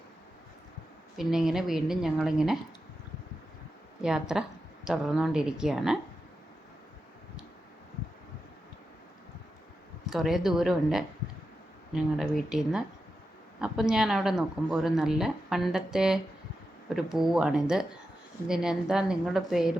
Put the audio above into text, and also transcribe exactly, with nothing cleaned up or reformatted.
പിന്നെ ഇങ്ങനെ വീണ്ടും ഞങ്ങളിങ്ങനെ യാത്ര തുടർന്നുകൊണ്ടിരിക്കുകയാണ്. കുറേ ദൂരമുണ്ട് ഞങ്ങളുടെ വീട്ടിൽ നിന്ന്. അപ്പം ഞാനവിടെ നോക്കുമ്പോൾ ഒരു നല്ല പണ്ടത്തെ ഒരു പൂവാണിത്. ഇതിനെന്താ നിങ്ങളുടെ പേര്?